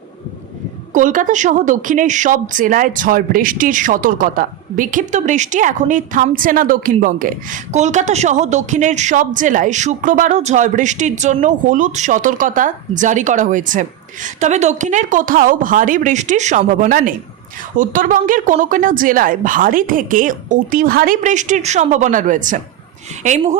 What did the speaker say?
কলকাতা সহ দক্ষিণের সব জেলায় ঝড় বৃষ্টির সতর্কতা। বিক্ষিপ্ত বৃষ্টি এখনই থামছে না দক্ষিণবঙ্গে। কলকাতা সহ দক্ষিণের সব জেলায় শুক্রবারও ঝড় বৃষ্টির জন্য হলুদ সতর্কতা জারি করা হয়েছে। তবে দক্ষিণের কোথাও ভারী বৃষ্টির সম্ভাবনা নেই। উত্তরবঙ্গের কোনো কোনো জেলায় ভারী থেকে অতি ভারী বৃষ্টির সম্ভাবনা রয়েছে। এই মুহূর্তে।